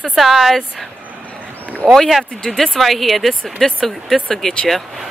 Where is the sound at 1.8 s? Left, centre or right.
Centre.